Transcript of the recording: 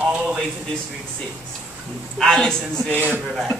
All the way to District 6. I listen to everybody.